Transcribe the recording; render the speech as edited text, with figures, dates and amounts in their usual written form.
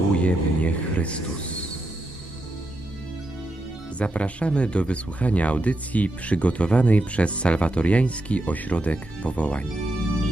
Mnie Chrystus. Zapraszamy do wysłuchania audycji przygotowanej przez Salwatoriański Ośrodek Powołań.